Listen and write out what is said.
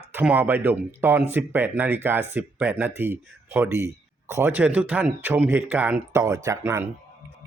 ทมใบดมตอน 18นาฬิกา18 นาทีพอดี ขอเชิญทุกท่านชมเหตุการณ์ต่อจากนั้น